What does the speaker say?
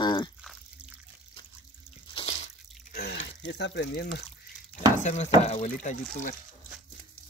Ya está aprendiendo. Va a ser nuestra abuelita youtuber.